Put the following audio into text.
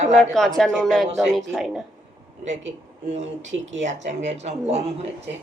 আর কাঁচা নুন একদমই খাই না। দেখি নুন ঠিকই আছে, আমি ভেবেছিলাম কম হয়েছে।